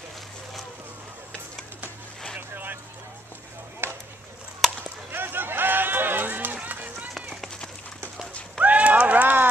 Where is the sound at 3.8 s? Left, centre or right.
Right.